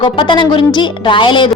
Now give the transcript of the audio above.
గొప్పతనం గురించి రాయలేదు.